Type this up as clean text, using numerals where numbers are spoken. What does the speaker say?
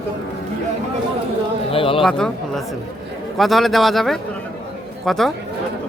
ভাই ভালো। কত ভালো আছেন? কত হলে দেওয়া যাবে? কত?